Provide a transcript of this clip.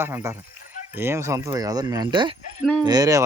అంటారు. ఏం సొంతది కాదు, మేము అంటే వేరే.